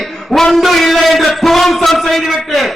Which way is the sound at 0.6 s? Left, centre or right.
Centre.